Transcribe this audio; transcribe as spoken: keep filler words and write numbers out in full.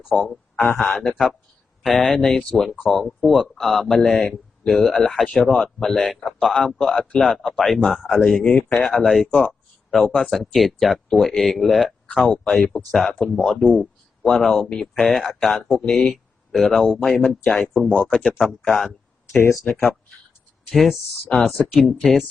ของอาหารนะครับ แพ้ในส่วนของพวกแมลงหรืออัลฮัชรอตแมลงอัตตอามก็อัคลาตอัตอิมาอะไรอย่างนี้แพ้อะไรก็เราก็สังเกตจากตัวเองและเข้าไปปรึกษาคุณหมอดูว่าเรามีแพ้อาการพวกนี้หรือเราไม่มั่นใจคุณหมอก็จะทำการ test นะครับ test skin test.